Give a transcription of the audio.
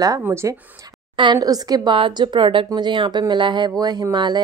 मुझे। एंड उसके बाद जो प्रोडक्ट मुझे यहाँ पे मिला है वो है हिमालय।